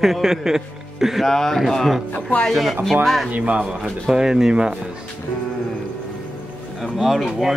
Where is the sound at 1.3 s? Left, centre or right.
Centre.